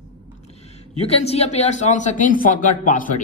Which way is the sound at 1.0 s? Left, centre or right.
Left.